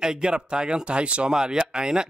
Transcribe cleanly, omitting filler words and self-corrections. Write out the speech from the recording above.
Ay garab taagan tahay Soomaaliya ayna.